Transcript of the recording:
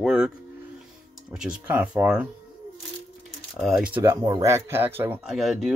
Work, which is kind of far. I still got more RackPacks I gotta do.